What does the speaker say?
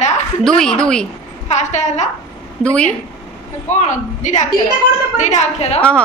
ଦୁଇ, ଦୁଇ। ଫାର୍ଷ୍ଟଟା ହେଲା। ଦୁଇ। କଣ? ଦିଟା ଅକ୍ଷର, ଦିଟା ଅକ୍ଷର। ହଁ।